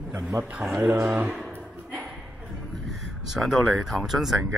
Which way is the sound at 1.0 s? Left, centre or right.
Right.